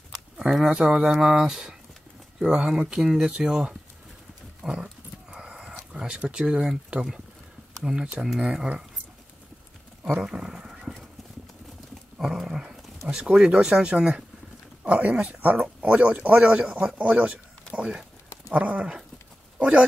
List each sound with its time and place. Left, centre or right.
0.4 s speech: centre
0.7 s a man's voice: right
5.3 s a sound: centre
6.9 s speech: right
7.8 s speech: centre
10.2 s horse: centre
11.9 s a man's voice: centre; by 18.9 s right